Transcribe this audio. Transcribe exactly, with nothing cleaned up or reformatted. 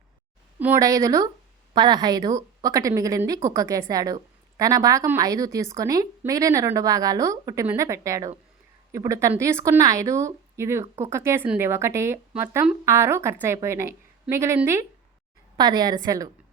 మూడైదులు పదహైదు, ఒకటి మిగిలింది కుక్కకేశాడు. తన భాగం ఐదు తీసుకొని మిగిలిన రెండు భాగాలు ఉట్టి మీద పెట్టాడు. ఇప్పుడు తను తీసుకున్న ఐదు, ఇది కుక్కకేసింది ఒకటి, మొత్తం ఆరు ఖర్చు అయిపోయినాయి. మిగిలింది పది అరిసెలు.